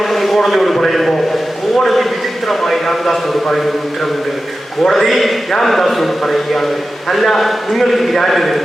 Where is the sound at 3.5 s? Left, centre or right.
Centre.